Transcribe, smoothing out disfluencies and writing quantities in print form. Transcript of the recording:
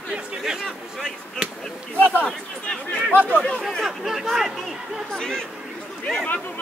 Κράτα! Πάρ' τον!